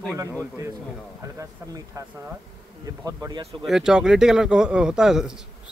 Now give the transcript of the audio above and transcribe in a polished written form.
Pollen बोलते हैं इसको, हल्का सा मीठा सा, ये बहुत बढ़िया शुगर। ये चॉकलेटी कलर का होता है।